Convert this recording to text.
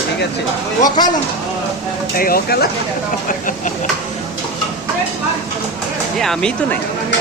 ঠিক আছে। ওকালা। এই ওকালা, এ আমি তো নাই।